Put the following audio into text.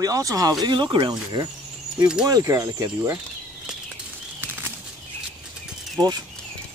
We also have, if you look around here, we have wild garlic everywhere. But